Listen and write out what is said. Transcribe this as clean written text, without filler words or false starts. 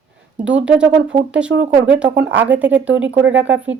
দুধটা যখন ফুটতে শুরু করবে তখন আগে থেকে তৈরি করে রাখা।